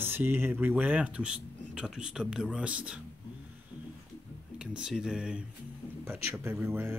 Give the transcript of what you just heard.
See everywhere to try to stop the rust. You can see the patch up everywhere.